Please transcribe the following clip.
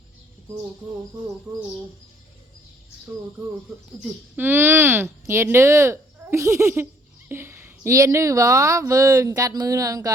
ทูทูทูทู ทูทูทู เย็นดื้อ เย็นดื้อบ่เบิ่งกัดมือหน่อยมันก่อน.